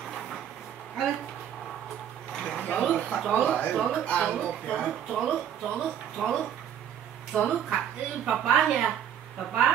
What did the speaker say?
啊，走路走路走路走路走路走路走路走路，看爸爸遐，爸爸。